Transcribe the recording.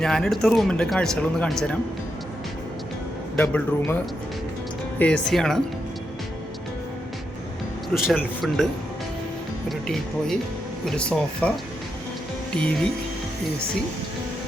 ഞാനെടുത്ത റൂമിന്റെ കാഴ്ചകളൊന്ന് കാണിച്ചു തരാം. Double room AC ആണ്. ഒരു ഷെൽഫുണ്ട്, ഒരു ടീപ്പോയി, ഒരു sofa, TV, AC.